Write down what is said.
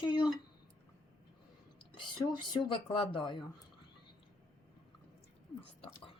Всю-всю викладаю. Ось так.